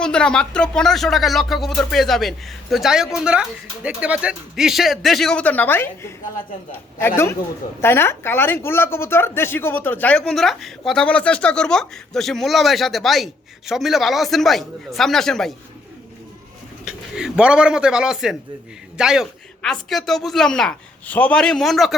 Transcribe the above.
বন্ধুরা মাত্র 1500 টাকায় লক্ষ কবুতর পেয়ে যাবেন। তো যাই হোক বন্ধুরা, দেখতে পাচ্ছেন দেশি কবুতর না ভাই? একদম তাই না, কালারিং গোল্লা কবুতর, দেশি কবুতর। যাই হোক বন্ধুরা, কথা বলার চেষ্টা করবো জসিম মোল্লা ভাইয়ের সাথে। ভাই সব মিলে ভালো আছেন ভাই? সামনে আসেন ভাই, বরাবর মতো ভালো আছেন। যাই হোক, আজকে তো বুঝলাম না সবারই মন রক্ষা।